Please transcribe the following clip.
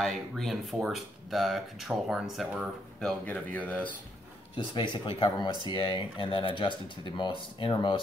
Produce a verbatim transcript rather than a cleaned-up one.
I reinforced the control horns that were built. Get a view of this. Just basically cover them with C A and then adjusted to the most innermost.